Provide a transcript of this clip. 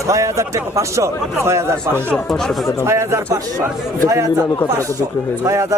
6000 টাকা 500, 6500। 6500 টাকা দাম। 6500। দেখি নিলামে কত টাকা বিক্রি হয়ে যায়। 6000।